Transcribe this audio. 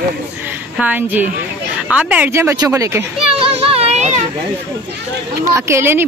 हाँ जी, आप बैठ जाएं बच्चों को लेके, अकेले नहीं।